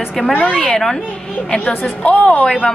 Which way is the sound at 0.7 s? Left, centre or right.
Centre.